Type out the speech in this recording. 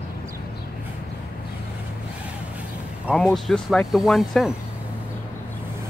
Almost just like the 110.